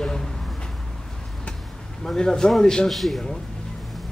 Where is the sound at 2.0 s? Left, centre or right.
Centre.